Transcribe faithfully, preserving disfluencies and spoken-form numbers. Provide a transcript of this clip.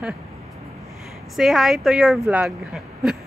Say hi to your vlog.